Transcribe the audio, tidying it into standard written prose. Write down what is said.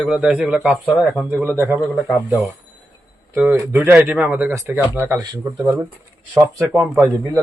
যেগুলো দেখাচ্ছি এগুলো কাপ ছাড়া, এখন যেগুলো দেখাবো এগুলো কাপ দেওয়া। তো দুইটা আইটেমে আমাদের কাছ থেকে আপনারা কালেকশন করতে পারবেন সবচেয়ে কম প্রাইসে।